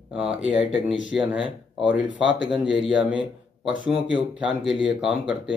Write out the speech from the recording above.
AI technician हैं और इल्फातगंज area में पशुओं के उत्थान के लिए काम करते